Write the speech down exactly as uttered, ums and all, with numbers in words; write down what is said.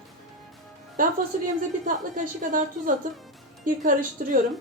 Ben fasulyemize bir tatlı kaşığı kadar tuz atıp bir karıştırıyorum.